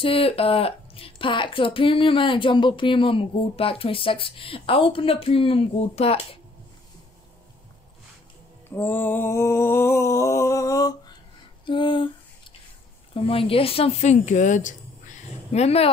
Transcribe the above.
Two packs, a premium and a jumbo premium gold pack, 26. I opened a premium gold pack. Oh, come on, get something good. Remember.